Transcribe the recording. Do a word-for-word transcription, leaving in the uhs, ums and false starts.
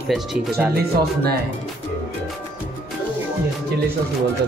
Paste ठीक है, chilli sauce नहीं, चिल्ली सॉस बोलते।